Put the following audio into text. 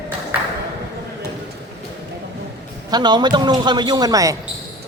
ถ้าน้องไม่ต้องนุ่งค่อยมายุ่งกันใหม่